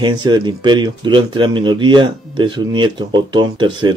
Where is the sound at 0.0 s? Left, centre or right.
Centre.